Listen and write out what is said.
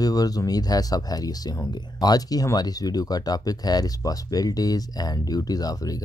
Viewers, उम्मीद है सब खैरियत से होंगे। आज की हमारी इस वीडियो का टॉपिक है responsibilities and duties of rigger।